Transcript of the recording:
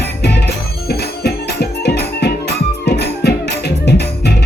(no speech)